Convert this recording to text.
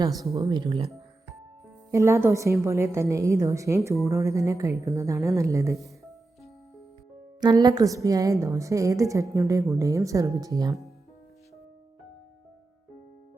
അസുഖവും വരില്ല. എല്ലാ ദോശയും പോലെ തന്നെ ഈ ദോശയും ചൂടോടെ തന്നെ കഴിക്കുന്നതാണ് നല്ലത്. നല്ല ക്രിസ്പിയായ ദോശ ഏത് ചട്നിയുടെ കൂടെയും സെർവ് ചെയ്യാം.